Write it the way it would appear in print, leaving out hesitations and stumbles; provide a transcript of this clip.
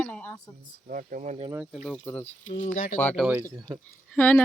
नाही, असंच. घाटामध्ये नाही का लवकरच पाठवायचं. हा ना.